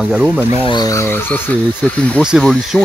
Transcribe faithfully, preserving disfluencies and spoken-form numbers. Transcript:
Bungalow. Maintenant, euh, ça c'est, c'était une grosse évolution.